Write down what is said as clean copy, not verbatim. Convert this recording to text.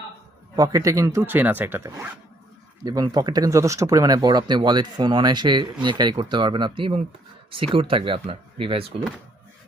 পকেটে কিন্তু চেন আছে একটাতে এবং পকেটটা কিন্তু যথেষ্ট পরিমাণে বড়। আপনি ওয়ালেট, ফোন অনায়াসে নিয়ে ক্যারি করতে পারবেন আপনি এবং সিকিউর থাকবে আপনার ডিভাইসগুলো।